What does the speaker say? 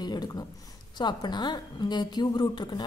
எடுக்கணும். ஸோ அப்போனா இந்த க்யூப் ரூட் இருக்குன்னா.